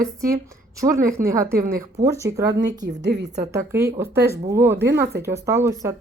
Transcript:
Чорних негативних порч і крадників. Дивіться, такий, ось теж було 11, осталося.